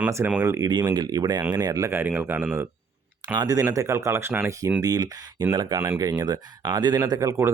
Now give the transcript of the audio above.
സിനിമകൾ ഇടിയുമെങ്കിൽ ഇവിടെ അങ്ങനെയല്ല കാര്യങ്ങൾ കാണുന്നത്. ആദ്യ ദിനത്തേക്കാൾ കളക്ഷനാണ് ഹിന്ദിയിൽ ഇന്നലെ കാണാൻ കഴിഞ്ഞത്. ആദ്യ ദിനത്തേക്കാൾ കൂടുതൽ.